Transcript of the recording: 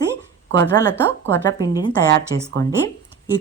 కొర్రలతో కొర్ర పిండిని తయారు చేసుకోండి. ఈ